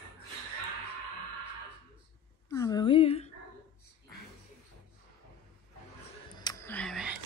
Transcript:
Ah bah oui. Hein. Ouais.